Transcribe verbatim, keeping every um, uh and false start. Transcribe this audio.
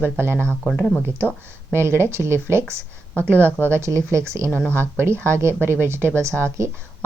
ಪಲ್ಯನ ಹಾಕ್ಕೊಂಡ್ರೆ ಮುಗೀತು. ಮೇಲ್ಗಡೆ ಚಿಲ್ಲಿ ಫ್ಲೇಕ್ಸ್. ಮಕ್ಳಿಗೆ ಹಾಕುವಾಗ ಚಿಲ್ಲಿ ಫ್ಲೇಕ್ಸ್ ಏನನ್ನು ಹಾಕಬೇಡಿ, ಹಾಗೆ ಬರೀ ವೆಜಿಟೇಬಲ್ಸ್ ಹಾಕಿ.